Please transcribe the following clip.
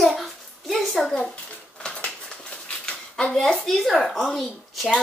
This is so good. I guess these are only jelly.